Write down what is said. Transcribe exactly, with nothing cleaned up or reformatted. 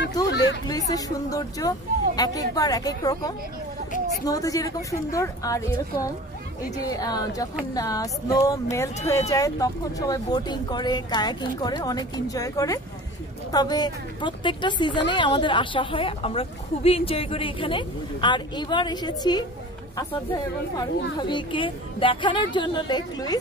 কিন্তু লেক লুইসের সৌন্দর্য এক একবার এক এক রকম। স্নোতে যেরকম সুন্দর, আর এরকম এই যে যখন স্নো মেল্ট হয়ে যায় তখন সবাই বোটিং করে, কায়াকিং করে, অনেক এনজয় করে। তবে প্রত্যেকটা সিজনেই আমাদের আসা হয়, আমরা খুবই এনজয় করি এখানে। আর এবার এসেছি আসাদ ভাই এবং ফারহিন ভাবিকে দেখানোর জন্য লেক লুইস।